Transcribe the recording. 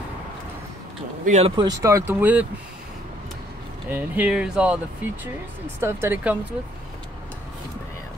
We gotta push start the whip. And here's all the features and stuff that it comes with. Bam.